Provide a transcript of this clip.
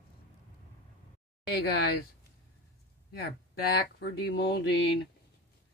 Hey guys, we are back for demolding.